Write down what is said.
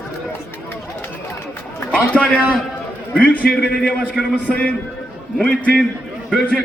Antalya Büyükşehir Belediye Başkanımız Sayın Muhittin Böcek.